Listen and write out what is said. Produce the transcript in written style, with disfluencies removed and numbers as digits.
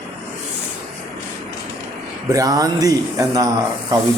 ഭ്രാന്തി എന്ന കവിത.